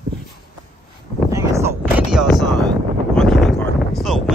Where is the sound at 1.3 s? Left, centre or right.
Centre.